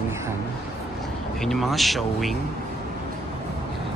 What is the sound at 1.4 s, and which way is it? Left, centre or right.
Speech, centre.